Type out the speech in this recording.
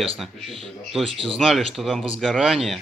То есть знали, что там возгорание.